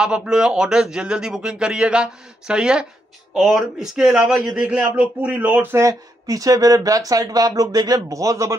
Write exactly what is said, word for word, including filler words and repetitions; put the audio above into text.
आप अपने ऑर्डर जल्दी जल्दी बुकिंग करिएगा, सही है। और इसके अलावा ये देख लें आप लोग, पूरी लॉट्स है पीछे मेरे बैक साइड में आप लोग देख लें, बहुत जबरदस्त।